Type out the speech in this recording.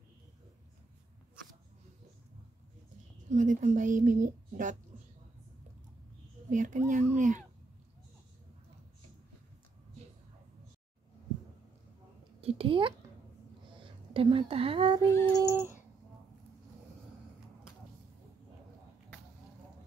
Sama ditambahi mimi dot biar kenyang ya. Jadi ya, ada matahari.